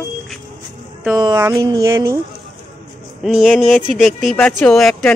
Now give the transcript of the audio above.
তো আমি নিয়ে নিয়েছি, দেখতেই পাচ্ছ ও একটা।